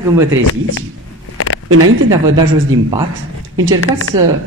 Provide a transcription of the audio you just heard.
Când vă treziți, înainte de a vă da jos din pat, încercați să